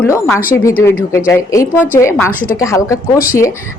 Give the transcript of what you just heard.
মাংসের ভিতরে ঢুকে যায়। এই পর্যায়ে মাংসটাকে হালকা কষিয়ে